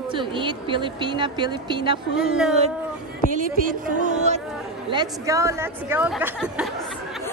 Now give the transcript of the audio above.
To eat Filipina food. Hello. Philippine food. Let's go, guys.